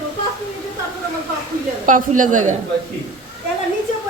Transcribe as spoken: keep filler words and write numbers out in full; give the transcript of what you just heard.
পাঁচ মিনিটে তারপর আমার পা ফুলে পা ফুলা জায়গা। এলা নিচে।